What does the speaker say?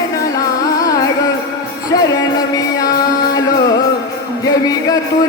लाग शरण मी आलो देवी ग. तू.